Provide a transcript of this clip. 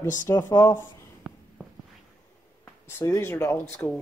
The stuff off. See, these are the old school.